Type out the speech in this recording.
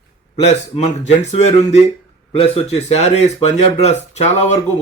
Plus మనకు gents wear ఉంది. Plus వచ్చి శారీస్, పంజాబ్ డ్రెస్ చాలా వరకు.